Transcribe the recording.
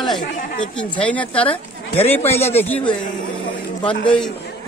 यकिन छैन, तर धेरै पहिलादेखि बन्दै।